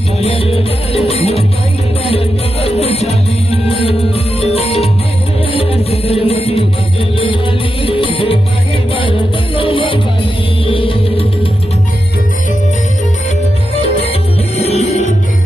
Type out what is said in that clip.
(no speech)